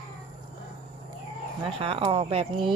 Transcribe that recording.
นะคะ ออกแบบนี้